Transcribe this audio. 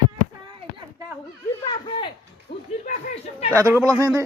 এত করে বলান।